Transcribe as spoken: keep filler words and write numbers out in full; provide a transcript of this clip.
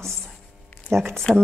Jak chceme.